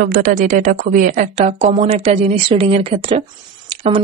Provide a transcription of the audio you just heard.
শব্দটা যেটা, এটা খুবই একটা কমন একটা জিনিস রিডিং এর ক্ষেত্রে। এমন।